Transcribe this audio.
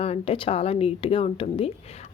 అంటే చాలా నీట్గా ఉంటుంది.